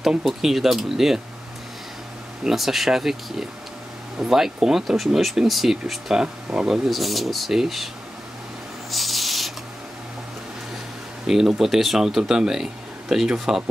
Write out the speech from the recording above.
Tá um pouquinho de WD nessa chave aqui. Vai contra os meus princípios, tá? Logo avisando a vocês. E no potenciômetro também. Então a gente vai falar,